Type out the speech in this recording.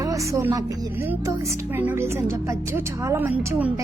So నాకు ఎంతో ఇష్టమైన నూడిల్స్ అని చెప్పచ్చు. చాలా మంచిగా ఉంటాయి.